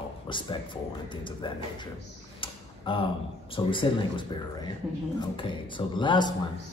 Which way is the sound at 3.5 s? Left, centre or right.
Centre.